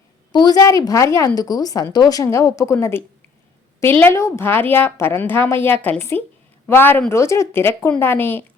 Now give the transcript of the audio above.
పూజారి భార్య అందుకు సంతోషంగా ఒప్పుకున్నది. పిల్లలు, భార్య, పరంధామయ్య కలిసి వారం రోజులు తిరక్కుండానే.